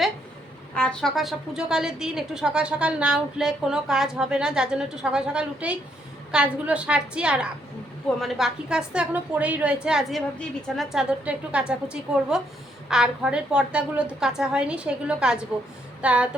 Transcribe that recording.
আর সকাল পুজোকালের দিন একটু সকাল সকাল না উঠলে কোনো কাজ হবে না, যার জন্য একটু সকাল সকাল উঠেই কাজগুলো সারছি। আর মানে বাকি কাজ তো এখনও পড়েই রয়েছে। আজকে ভাবছি বিছানার চাদরটা একটু কাচাকুচি করব, আর ঘরের পর্দাগুলো কাচা হয়নি সেগুলো কাচবো। তা।